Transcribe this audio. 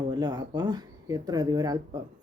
അപ്പോൾ എത്ര അധികം ഒരല്പം.